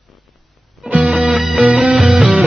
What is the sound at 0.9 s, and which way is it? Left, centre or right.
Music, right.